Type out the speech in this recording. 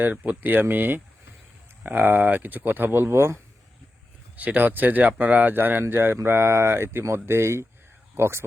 প্রতি আমি কিছু কথা বলবো। সেটা হচ্ছে যে আপনারা জানেন যে আমরা ইতিমধ্যেই কক্সবাজার।